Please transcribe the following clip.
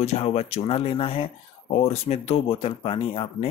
बुझा हुआ चूना लेना है और उसमें 2 बोतल पानी आपने।